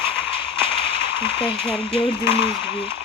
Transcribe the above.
Arkadaşlar, gördüğünüz gibi.